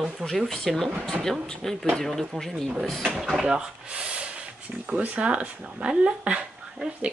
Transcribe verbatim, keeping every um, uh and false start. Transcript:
En congé officiellement, c'est bien, c'est bien, il pose des jours de congé mais il bosse, j'adore. C'est Nico ça, c'est normal. Bref,